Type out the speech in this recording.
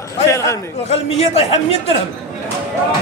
فيها الغلمي. الغلميه طايحة 100 درهم.